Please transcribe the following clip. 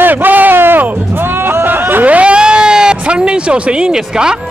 3連勝していいんですか？